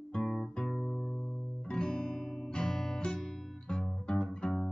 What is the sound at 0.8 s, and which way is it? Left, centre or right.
Music, left.